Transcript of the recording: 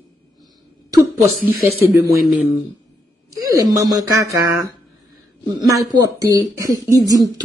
Tout pòs li fè se de mwen menm. Rele m manman kaka, malpwòpte, li di m.